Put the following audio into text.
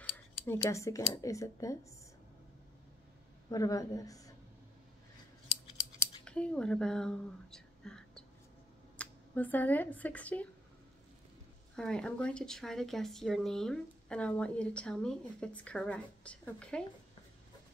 Let me guess again. Is it this? What about this? Okay, what about that? Was that it? 60? All right, I'm going to try to guess your name, and I want you to tell me if it's correct, okay?